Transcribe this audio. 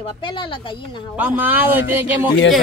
Va a pelar las gallinas ahora. Pasmado, tiene que mover.